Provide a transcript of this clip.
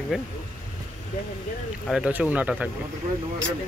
আর এটা হচ্ছে উনাটা থাকবে।